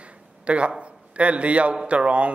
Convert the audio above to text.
တခါအဲ၄ယောက်တရောင်း။